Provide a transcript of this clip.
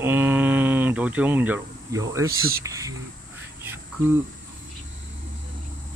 どうやって読むんじゃろう。八重宿。